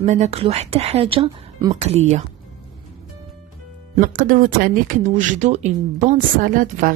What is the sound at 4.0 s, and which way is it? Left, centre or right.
Speech, right.